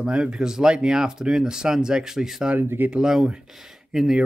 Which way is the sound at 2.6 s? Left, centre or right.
Right.